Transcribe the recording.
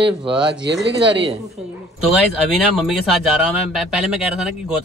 वाह, ये भी लेके जा रही है। तो गाइस अभी ना मम्मी के साथ जा रहा हूँ मैं। पहले मैं कह रहा था ना कि गौतम।